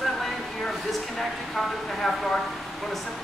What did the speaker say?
I land here, I'm disconnected, kind of in the half guard. I'm going to simply